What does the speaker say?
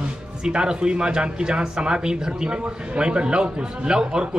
सीता रसोई माँ जानकी जहाँ समा गई धरती में, वहीं पर लव कुश, लव और कुश।